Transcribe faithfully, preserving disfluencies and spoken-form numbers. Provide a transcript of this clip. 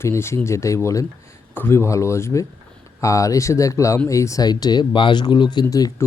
Finishing যেটাই বলেন, খুবই ভালো আসবে। আর এসে দেখলাম এই সাইডে বাঁশগুলো কিন্তু একটু।